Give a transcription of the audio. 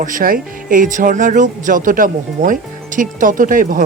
বর্ষায় এই ঝর্ণার রূপ যতটা মোহময়, ঠিক ততটাই।